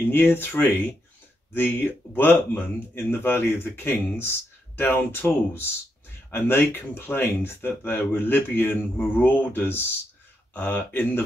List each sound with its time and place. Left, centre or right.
0.1 s speech: left